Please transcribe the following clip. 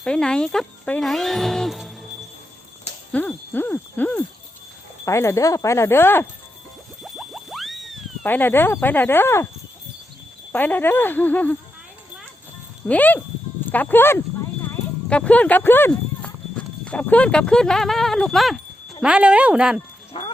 ไปไหนครับไปไหน ไปละเด้อไปละเด้อ ไปละเด้อไปละเด้อ ไปละเด้อ มิงกลับคืน กลับคืนกลับคืน กลับคืนกลับคืนมามาลูกมา มาเร็วๆนั่น